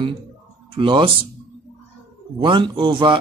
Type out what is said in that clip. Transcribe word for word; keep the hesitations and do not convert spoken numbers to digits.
Plus one over.